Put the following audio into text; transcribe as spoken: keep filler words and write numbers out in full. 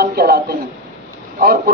कहलाते हैं। और।